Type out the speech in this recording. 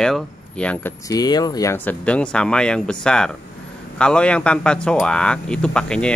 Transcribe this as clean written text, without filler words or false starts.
Yang kecil, yang sedang, sama yang besar. Kalau yang tanpa coak itu pakainya.